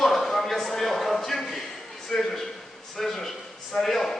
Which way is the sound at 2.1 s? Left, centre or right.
Centre.